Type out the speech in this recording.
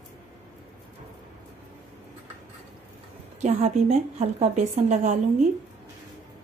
यहाँ भी मैं हल्का बेसन लगा लूँगी।